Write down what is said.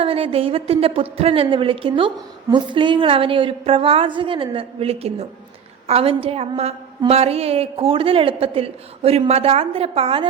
അവനെ ദൈവത്തിന്റെ പുത്രൻ എന്ന് വിളിക്കുന്നു. മുസ്ലിങ്ങൾ അവനെ ഒരു പ്രവാചകൻ എന്ന് വിളിക്കുന്നു. അവന്റെ അമ്മ മറിയയെ കൂടുതൽ എളുപ്പത്തിൽ ഒരു മതാന്തര പാല.